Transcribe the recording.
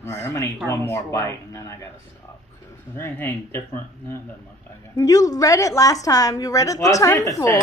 All right, I'm going to eat one more bite and then I got to stop. Is there anything different? No, it doesn't look like it. You read it last time. You read it the time before.